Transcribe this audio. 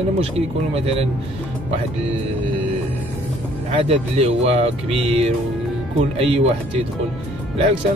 أنا مشكل يكونوا مثلا واحد العدد اللي هو كبير ويكون اي واحد تيدخل. بالعكس.